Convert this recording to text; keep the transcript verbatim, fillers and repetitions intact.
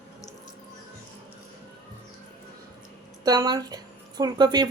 তো আমার ফুলকপি।